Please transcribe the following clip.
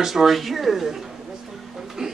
Story. Sure.